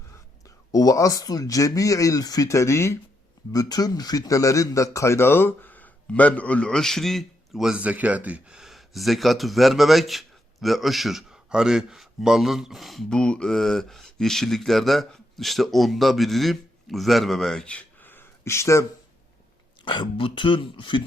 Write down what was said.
Ve aslu cemi'il fiteni, bütün fitnelerin de kaynağı men'ul uşri ve zekati. Zekatı vermemek ve uşur. Hani malın bu yeşilliklerde işte onda birini vermemek. İşte bütün fitne.